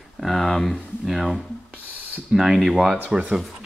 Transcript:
You know, 90 watts worth of